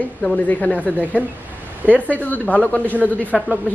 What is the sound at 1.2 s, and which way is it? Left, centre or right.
Speech, centre.